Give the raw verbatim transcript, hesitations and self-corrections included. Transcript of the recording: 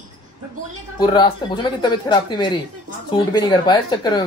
पूरे रास्ते पूछो मैं कितनी तबीयत खराब थी मेरी, सूट भी नहीं कर पाया इस चक्कर में।